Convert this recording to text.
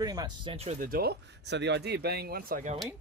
Pretty much center of the door. So the idea being, once I go in,